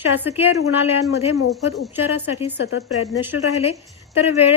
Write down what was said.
शासकीय रुग्णालयांमध्ये मोफत उपचारासाठी सतत प्रयत्नशील राहिले तर वेळे.